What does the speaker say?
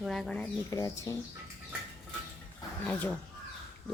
થોડા ઘણા જ નીકળ્યા છે. આ જો.